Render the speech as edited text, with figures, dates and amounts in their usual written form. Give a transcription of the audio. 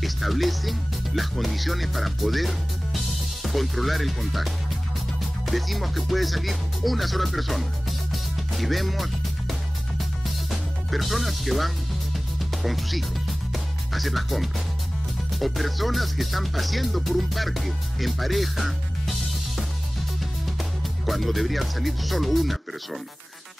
Establecen las condiciones para poder controlar el contagio. Decimos que puede salir una sola persona y vemos personas que van con sus hijos a hacer las compras o personas que están paseando por un parque en pareja cuando debería salir solo una persona.